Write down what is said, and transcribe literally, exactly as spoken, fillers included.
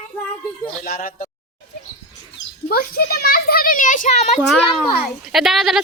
বসিতে মাছ ধরে নিয়ে এসে আমার ছিয়াম ভাই। এ দাঁড়া দাঁড়া।